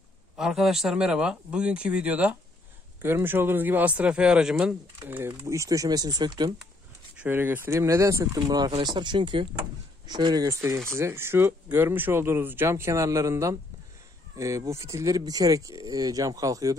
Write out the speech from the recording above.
Arkadaşlar merhaba. Bugünkü videoda görmüş olduğunuz gibi Astra F aracımın bu iç döşemesini söktüm. Şöyle göstereyim. Neden söktüm bunu arkadaşlar? Çünkü şöyle göstereyim size. Şu görmüş olduğunuz cam kenarlarından bu fitilleri bükerek cam kalkıyordu.